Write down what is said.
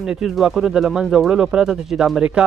امنیتي ځواکونو د له منځه وړلو پرته چې د امریکا.